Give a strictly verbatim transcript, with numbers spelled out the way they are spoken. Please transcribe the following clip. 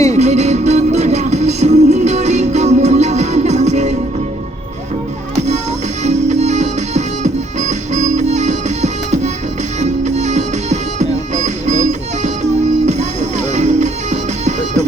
মেরে দোতরা সুন্দরী কমলা নাচে।